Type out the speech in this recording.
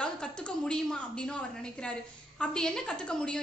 கத்துக்க முடியுமா அப்படின்னு அவர் நினைக்கிறாரு. அப்படி என்ன கத்துக்க முடியும்?